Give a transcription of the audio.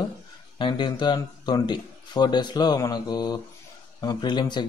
19th and 20, 4 డేస్లో మనకు prelims.